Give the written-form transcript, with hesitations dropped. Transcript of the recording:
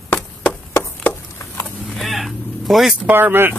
Yeah. Police department.